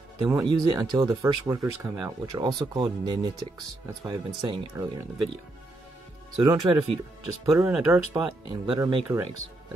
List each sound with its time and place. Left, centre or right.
0.2 s speech: centre
6.3 s speech: centre